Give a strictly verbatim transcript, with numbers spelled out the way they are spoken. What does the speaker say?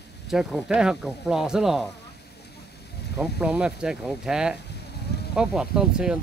这空调还够不是了，空不嘛这空调，我把当车。